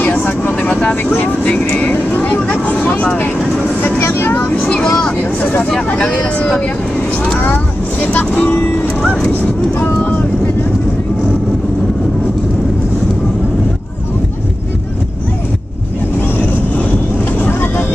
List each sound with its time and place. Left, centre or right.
0.1 s vehicle: left
3.8 s vehicle: left
4.7 s vehicle: centre
7.4 s vehicle: left
8.1 s speech: left
9.8 s vehicle: left